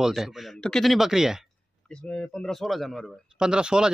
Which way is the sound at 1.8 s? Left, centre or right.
Left.